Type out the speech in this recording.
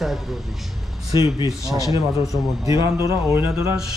3,20, 6,5 ҳазор сомон. Диван дора, оина дора.